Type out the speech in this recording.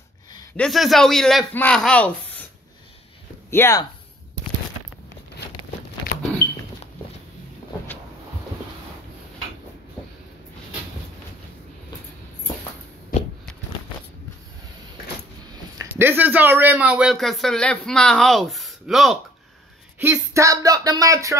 This is how he left my house. Yeah. This is how Raymond Wilkerson left my house. Look. He stabbed up the mattress.